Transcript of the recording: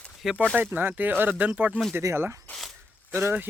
हे पॉट आहेत ना, ते अर्धन पॉट म्हणते ते ह्याला. तर.